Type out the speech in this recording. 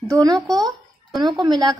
दोनों को मिलाकर।